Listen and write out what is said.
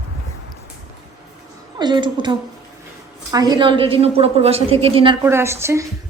ওই যে ওইটুকু উঠাও। আহিল অলরেডি নুপুর অপুর বাসা থেকে ডিনার করে আসছে।